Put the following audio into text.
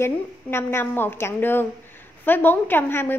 5 năm một chặng đường. Với 420.